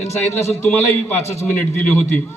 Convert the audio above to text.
त्यांनी सांगितलं असेल तुम्हालाही 5च मिनिट दिली होती.